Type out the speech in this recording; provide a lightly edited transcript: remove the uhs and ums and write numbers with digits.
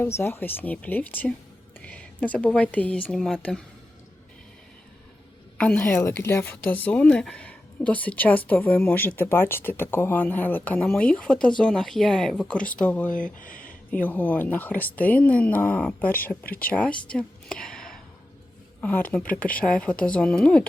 В захисній плівці. Не забувайте її знімати. Ангелик для фотозони. Досить часто ви можете бачити такого ангелика на моїх фотозонах. Я використовую його на хрестини, на перше причастя. Гарно прикрашає фотозону. Ну і